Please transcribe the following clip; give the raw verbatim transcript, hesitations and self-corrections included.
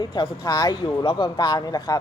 แถวสุดท้ายอยู่ล็อกกลางๆนี่แหละครับ